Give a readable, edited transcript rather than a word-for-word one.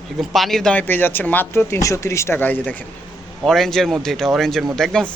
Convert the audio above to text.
একদম পানির দামে পেয়ে যাচ্ছেন মাত্র 330 টাকা। এই যে দেখেন অরেঞ্জের মধ্যে, এটা অরেঞ্জের মধ্যে একদম।